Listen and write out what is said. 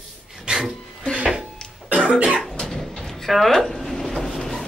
Gaan we?